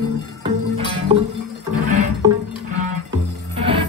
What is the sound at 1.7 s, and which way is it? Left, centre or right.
Music, right.